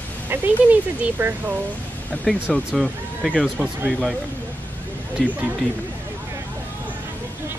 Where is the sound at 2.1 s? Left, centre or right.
Centre.